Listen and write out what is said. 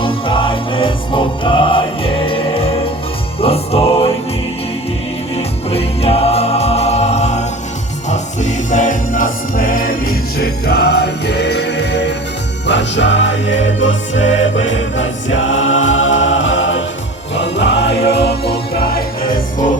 Хай не змовкає, достойний її він прийнять. Спаситель нас в небі чекає, бажає до себе нас взять. Хвала йому, хай не змовкає.